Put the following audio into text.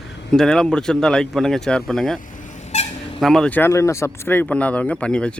இந்த நிலம் பிடிச்சிருந்தால் லைக் பண்ணுங்கள், ஷேர் பண்ணுங்கள். நமது சேனல் இன்னும் சப்ஸ்கிரைப் பண்ணாதவங்க பண்ணி வச்சு.